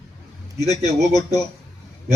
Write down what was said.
ಇದಕ್ಕೆ ಹೋಗೊಟ್ಟು.